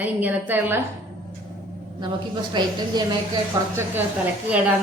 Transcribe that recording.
ഇങ്ങനത്തെ ഉള്ള നമുക്കിപ്പോൾ സ്ട്രൈറ്റൻ ചെയ്യണതൊക്കെ കുറച്ചൊക്കെ തലക്ക് കേടാന്ന്.